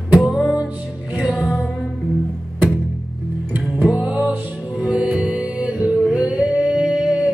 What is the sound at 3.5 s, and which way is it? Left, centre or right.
Music, right.